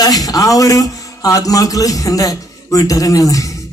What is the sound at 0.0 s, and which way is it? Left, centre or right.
A man's voice, left.